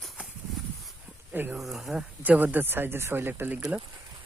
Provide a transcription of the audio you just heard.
এই জবরদস্ত সাইজের শৈল একটা লিখ গেল।